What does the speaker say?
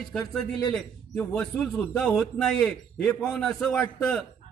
खर्च दिलेले ते वसूल सुद्धा होत नाहीये. हे पाहून असं वाटतं.